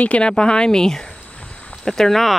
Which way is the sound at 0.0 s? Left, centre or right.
Left.